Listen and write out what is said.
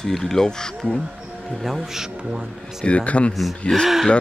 Hier die Laufspuren. Die Laufspuren. Diese Kanten, hier ist glatt.